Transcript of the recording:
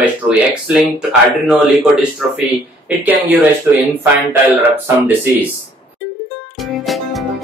Rise to X-linked adrenoleukodystrophy. It can give rise to infantile Refsum disease.